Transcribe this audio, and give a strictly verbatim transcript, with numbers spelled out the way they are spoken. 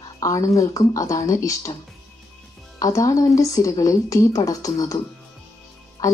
ആണുങ്ങൾക്കും അതാണ് ഇഷ്ടം. അതാണവന്റെ സിരകളിൽ തീ പടർത്തുന്നതും.